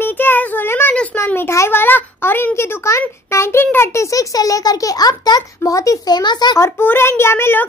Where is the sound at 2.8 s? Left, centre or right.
Left.